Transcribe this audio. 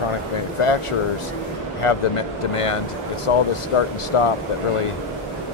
Manufacturers have the demand. It's all this start and stop that really